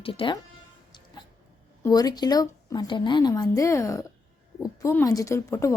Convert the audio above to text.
விட்டுட்டேன். 1 கிலோ மட்டனை நான் வந்து உப்பு மஞ்சத்தூள் போட்டு.